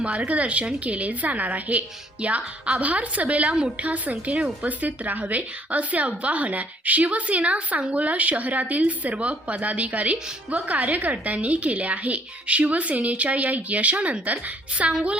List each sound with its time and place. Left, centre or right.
0.3 s a woman's voice: right